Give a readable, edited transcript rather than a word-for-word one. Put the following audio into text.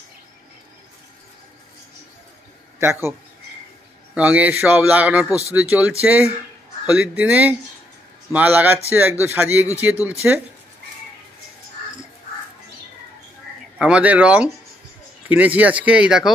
দেখো রঙের সব লাগানোর প্রস্তুতি চলছে। হোলির দিনে মা লাগাচ্ছে, একদম সাজিয়ে গুছিয়ে তুলছে। আমাদের রং কিনেছি আজকে, এই দেখো।